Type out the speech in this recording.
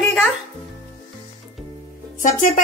लगेगा। सबसे